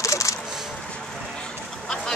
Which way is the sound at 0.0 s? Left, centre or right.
Left.